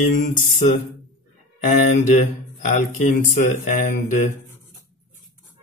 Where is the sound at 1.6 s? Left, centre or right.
Left.